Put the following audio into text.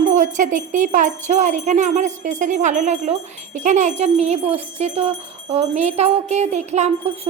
হচ্ছে, দেখতেই পাচ্ছ। আর এখানে আমার স্পেশালি ভালো লাগলো, এখানে একজন মেয়ে বসছে, তো মেয়েটাওকে দেখলাম খুব।